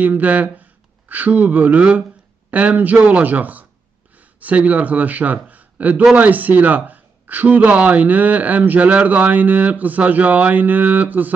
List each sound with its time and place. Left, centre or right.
0.0 s a man's voice: right